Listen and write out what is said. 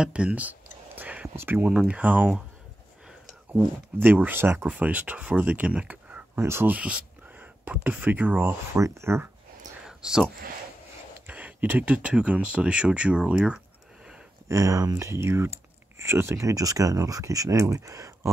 Weapons. Must be wondering how they were sacrificed for the gimmick. Right, so let's just put the figure off right there. So, you take the two guns that I showed you earlier, and you, I think I just got a notification. Anyway,